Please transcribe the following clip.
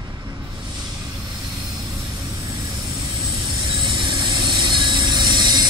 (no speech)